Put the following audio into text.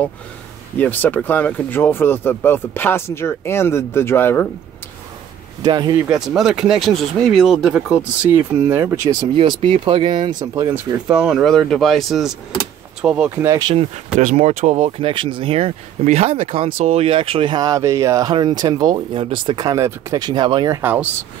You have separate climate control for both the passenger and the driver. Down here you've got some other connections, which may be a little difficult to see from there, but you have some USB plugins, some plugins for your phone or other devices, 12-volt connection. There's more 12-volt connections in here. And behind the console, you actually have a 110 volt, just the kind of connection you have on your house.